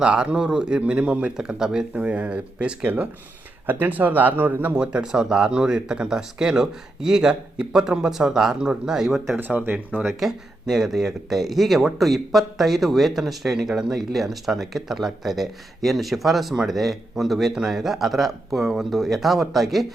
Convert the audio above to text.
600 minimum ಇರ್ತಕ್ಕಂಥ pay scale, 18,600ರಿಂದ 32,600 ಇರ್ತಕ್ಕಂಥ scale ಈಗ 29,600ರಿಂದ 52,800ಕ್ಕೆ ನಿಗದಿಯಾಗುತ್ತೆ. ಹೀಗೆ ಒಟ್ಟು 25 ವೇತನ ಶ್ರೇಣಿಗಳನ್ನು ಇಲ್ಲಿ ಅನುಷ್ಠಾನಕ್ಕೆ ತರಲಾಗ್ತಾ ಇದೆ. ಏನು ಶಿಫಾರಸು ಮಾಡಿದೆ ಒಂದು ವೇತನ ಆಯೋಗ, ಅದರ ಒಂದು ಯಥಾವತ್ತಾಗಿ.